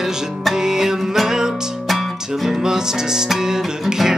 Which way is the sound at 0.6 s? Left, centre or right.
Centre.